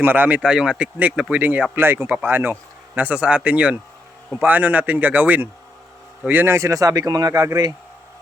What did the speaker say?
Marami tayong technique na pwedeng i-apply kung papaano. Nasa sa atin yon kung paano natin gagawin. So yun ang sinasabi ko, mga kaagri.